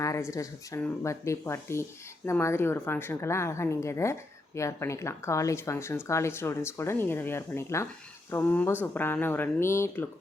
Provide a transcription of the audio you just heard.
Marriage reception, birthday party, இந்த மாதிரி ஒரு ஃபங்க்ஷனுக்கெல்லாம் அழகாக நீங்கள் இதை வியர் பண்ணிக்கலாம். College functions, college students கூட நீங்கள் இதை வியர் பண்ணிக்கலாம். ரொம்ப சூப்பரான ஒரு நீட் லுக்.